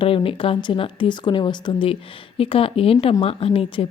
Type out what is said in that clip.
డ్రైవ్ని కాంచన తీసుకుని వస్తుంది. ఇక ఏంటమ్మా అని చెప్పి.